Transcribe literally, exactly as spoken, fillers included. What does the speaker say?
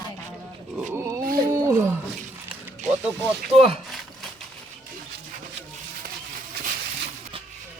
কত কত।